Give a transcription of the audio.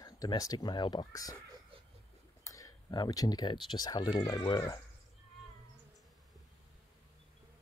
Domestic mailbox, which indicates just how little they were.